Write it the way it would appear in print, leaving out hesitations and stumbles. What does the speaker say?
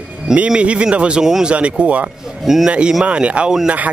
Mimi hivi ninavyozungumza ni kuwa na imani au na.